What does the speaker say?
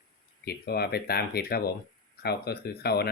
ผิดก็ว่าไปตามผิดครับผม เข้าก็คือเข้านะ